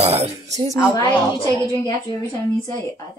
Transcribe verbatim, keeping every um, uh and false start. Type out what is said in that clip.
Excuse me. Why do you take a drink after every time you say it? I